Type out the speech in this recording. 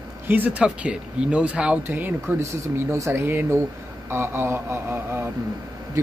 He's a tough kid. He knows how to handle criticism. He knows how to handle